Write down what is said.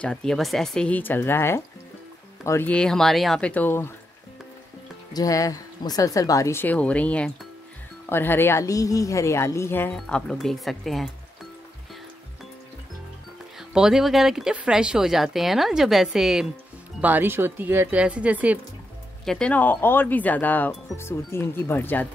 जाती है। बस ऐसे ही चल रहा है। और ये हमारे यहाँ पे तो जो है मुसलसल बारिशें हो रही हैं और हरियाली ही हरियाली है, आप लोग देख सकते हैं। पौधे वगैरह कितने फ्रेश हो जाते हैं ना जब ऐसे बारिश होती है, तो ऐसे जैसे कहते हैं ना और भी ज़्यादा खूबसूरती उनकी बढ़ जाती।